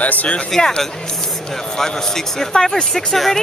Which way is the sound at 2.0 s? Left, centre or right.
Centre.